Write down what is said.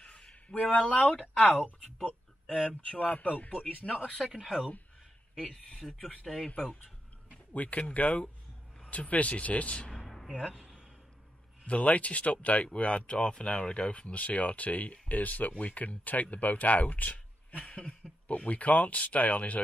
We're allowed out, but to our boat, but it's not a second home. It's just a boat. We can go to visit it. Yes. The latest update we had half an hour ago from the CRT is that we can take the boat out, but we can't stay on it.